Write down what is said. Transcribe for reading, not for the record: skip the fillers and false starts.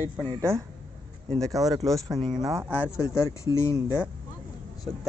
Tight பண்ணிவிட்டு இந்த கவரை க்ளோஸ் பண்ணிங்கன்னா air filter cleaned. So.